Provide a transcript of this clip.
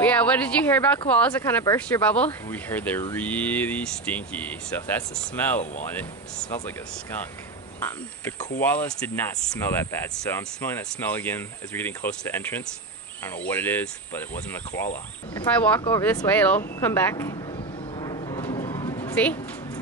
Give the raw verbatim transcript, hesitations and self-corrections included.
Yeah, what did you hear about koalas that kind of burst your bubble? We heard they're really stinky, so if that's the smell of one, it smells like a skunk. Um. The koalas did not smell that bad, so I'm smelling that smell again as we're getting close to the entrance. I don't know what it is, but it wasn't a koala. If I walk over this way, it'll come back. See?